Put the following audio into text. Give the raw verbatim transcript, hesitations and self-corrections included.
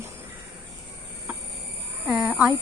Uh, I.